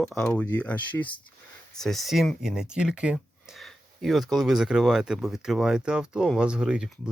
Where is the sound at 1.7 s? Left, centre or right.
Centre.